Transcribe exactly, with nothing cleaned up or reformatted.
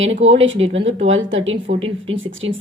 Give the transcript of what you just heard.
எனக்கு ovulation date வந்து twelve thirteen fourteen fifteen sixteen.